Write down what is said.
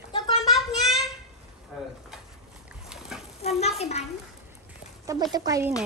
Cho con bóc nha. Ừ. Con bóc cái bánh. Tao quay đi nè.